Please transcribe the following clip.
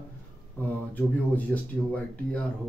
जो भी हो, GST हो, ITR हो।